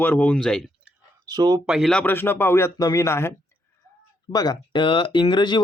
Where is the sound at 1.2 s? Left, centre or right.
Right.